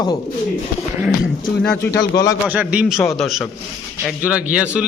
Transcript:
চুইনা চুইঠাল গলা কষা ডিম সহ দর্শক। এক জোড়া গিয়াসুল।